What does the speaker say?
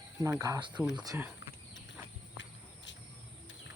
না ঘাস তুলছে।